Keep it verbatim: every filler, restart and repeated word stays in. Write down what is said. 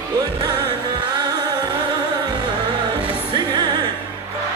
Oh, na, na. Sing it.